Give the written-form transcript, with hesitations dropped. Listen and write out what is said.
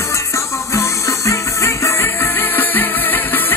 สาวบอก